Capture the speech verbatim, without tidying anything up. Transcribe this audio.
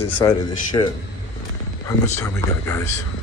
Inside of this shit. How much time we got, guys?